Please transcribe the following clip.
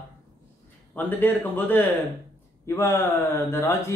வந்துட்டே இருக்கும்போது இவ இந்த ராஜி.